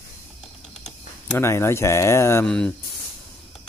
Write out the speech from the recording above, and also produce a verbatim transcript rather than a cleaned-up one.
Cái này nó sẽ.